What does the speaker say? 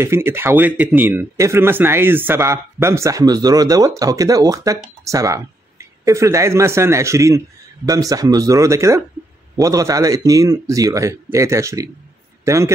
شايفين اتحولت 2. افرض مثلا عايز 7، بمسح من الزرار دوت اهو كده واختك 7. افرض عايز مثلا 20، بمسح من الزرار ده كده واضغط على 2 0 اهي لقيت 20. تمام كده.